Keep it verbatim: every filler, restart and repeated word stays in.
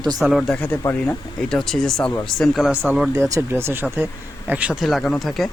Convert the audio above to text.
তো সালোয়ার দেখাতে পারি না। এটা হচ্ছে যে সালোয়ার, সেম কালার সালোয়ার দেওয়া আছে, ড্রেসের সাথে একসাথে লাগানো থাকে।